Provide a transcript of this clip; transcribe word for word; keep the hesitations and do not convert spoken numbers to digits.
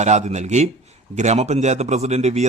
പരാതി നൽകി. ഗ്രാമപഞ്ചായത്ത് പ്രസിഡന്റ് വി.